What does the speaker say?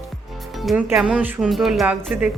দেখুন কেমন সুন্দর লাগছে দেখুন।